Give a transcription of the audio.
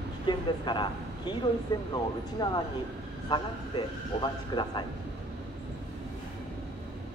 危険ですから黄色い線の内側に下がってお待ちください。